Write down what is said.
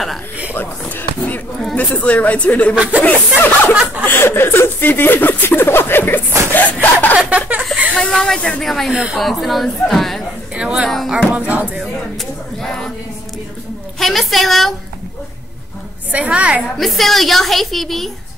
Look, Mrs. Lear writes her name on It says Phoebe in between the letters. My mom writes everything on my notebooks and all this stuff. You know what? Our moms all do. Yeah. Hey, Miss Salo. Say hi. Miss Salo, yell, hey, Phoebe.